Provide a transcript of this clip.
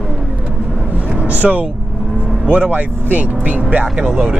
So what do I think being back in a Lotus?